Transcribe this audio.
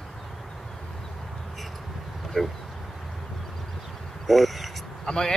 Am.